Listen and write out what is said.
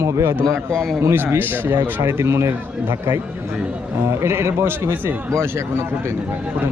হবে হয়তো না, কম হবে না, 19-20, যাই হোক 3.5 মনের ধাক্কায়। জি। এটার বয়স কি হয়েছে? বয়স এখনো ফুটেনি ভাই।